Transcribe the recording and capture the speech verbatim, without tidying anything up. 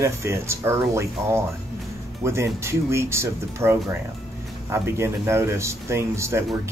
Benefits early on. Within two weeks of the program, I began to notice things that were